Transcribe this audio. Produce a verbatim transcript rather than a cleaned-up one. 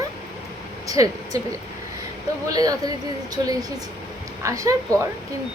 ছেড়ে দে, চেপে যা। তো বলে যথারীতি চলে এসেছি। আসার পর কিন্তু।